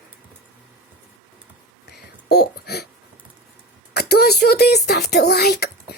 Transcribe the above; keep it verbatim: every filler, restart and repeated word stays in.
О, хто сюди, ставте лайк.